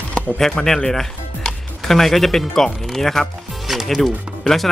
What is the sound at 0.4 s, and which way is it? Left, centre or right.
Speech, centre.